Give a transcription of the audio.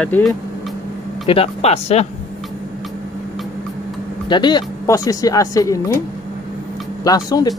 Jadi tidak pas ya. Jadi posisi AC ini langsung di.